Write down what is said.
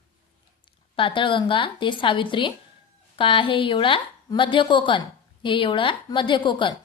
पाताळगंगा ते सावित्री काय आहे? एवढा मध्य कोकण. हे एवढा मध्य कोकण.